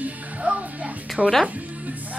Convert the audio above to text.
Coda. Coda?